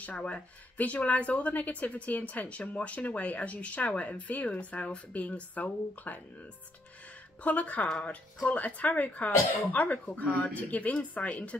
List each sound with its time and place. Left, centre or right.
0.0 s speech: left
7.4 s speech: left